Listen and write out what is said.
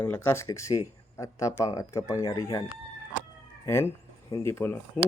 Lakas, liksi at tapang at kapangyarihan. And hindi po na.